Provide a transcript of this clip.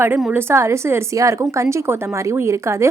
முழுசாக அரிசி அரிசியாக இருக்கும், கஞ்சி கோத்த மாதிரியும் இருக்காது.